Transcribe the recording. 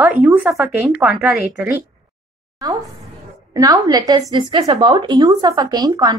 Use of a cane contralaterally. Now let us discuss about use of a cane